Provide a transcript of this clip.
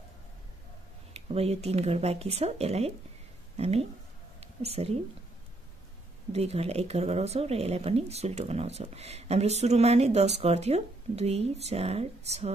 अब यो 3 घर बाँकी छ, यसलाई हामी यसरी दुई घरलाई एक घर गराउँछौँ र यसलाई पनि सुल्टो बनाउँछौँ। हाम्रो सुरुमा नै 10 घर थियो, 2 4 6।